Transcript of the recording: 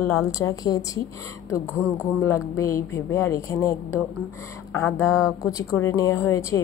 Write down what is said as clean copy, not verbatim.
লাল চা খেয়েছি, তো ঘুম ঘুম লাগবে এই ভেবে। আর এখানে একদম আদা কুচি করে নেওয়া হয়েছে।